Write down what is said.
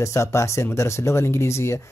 الأستاذ طه حسين، مدرس اللغة الإنجليزية.